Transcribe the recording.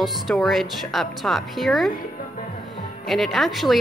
Storage up top here. And it actually